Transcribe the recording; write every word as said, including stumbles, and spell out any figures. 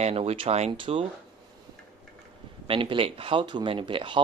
And we're trying to manipulate. How to manipulate? How